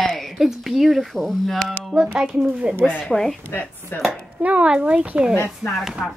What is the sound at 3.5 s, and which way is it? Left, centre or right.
Speech, left.